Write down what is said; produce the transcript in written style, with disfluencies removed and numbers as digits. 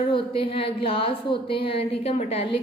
होते हैं, ग्लास होते हैं, ठीक है, मेटेलिक।